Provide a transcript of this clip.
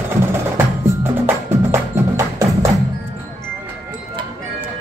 (no speech)